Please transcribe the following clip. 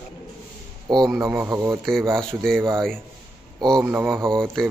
ଓମ୍ ନମୋ ଭଗବତେ ବାସୁଦେବାୟ। ଓମ୍ ନମୋ ଭଗବତେ।